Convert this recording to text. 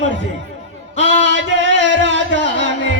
મળશે. આજે રાજાને.